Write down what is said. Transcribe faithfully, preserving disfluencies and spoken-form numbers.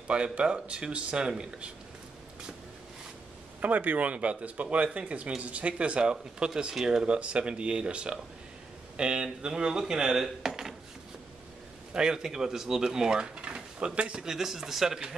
By about two centimeters. I might be wrong about this, but what I think this means is take this out and put this here at about seventy-eight or so. And then we were looking at it, I gotta think about this a little bit more, but basically this is the setup you have.